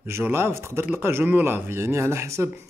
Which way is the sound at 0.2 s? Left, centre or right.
Right.